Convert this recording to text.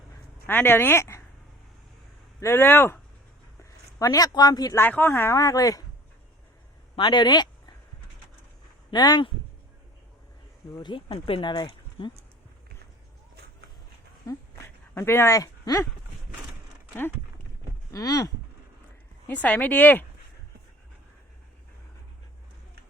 มาเดี๋ยวนี้ เร็วๆ วันนี้ความผิดหลายข้อหามากเลย มาเดี๋ยวนี้ หนึ่ง ดูที่มันเป็นอะไรหึ หึ มันเป็นอะไรหึ หึ นิสัยไม่ดี